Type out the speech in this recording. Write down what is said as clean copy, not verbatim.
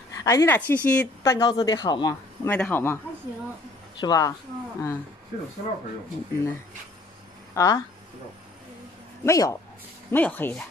哎，你俩七夕蛋糕做的好吗？卖的好吗？还行，是吧？嗯。这种塑料盆有吗？嗯。啊？没有，没有黑的。